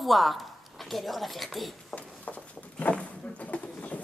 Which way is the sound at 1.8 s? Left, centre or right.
Left.